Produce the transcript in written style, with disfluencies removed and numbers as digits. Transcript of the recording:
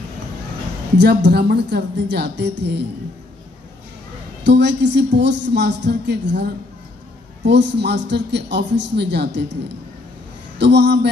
जब भ्रमण करने जाते थे तो वह किसी पोस्ट मास्टर के घर, पोस्ट मास्टर के ऑफिस में जाते थे, तो वहाँ।